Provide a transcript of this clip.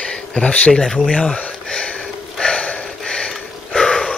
Above sea level we are.